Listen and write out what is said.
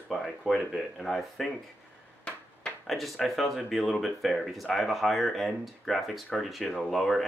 By quite a bit, and I think I felt it'd be a little bit fair because I have a higher end graphics card and she has a lower